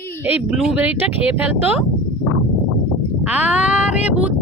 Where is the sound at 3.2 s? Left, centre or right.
Right.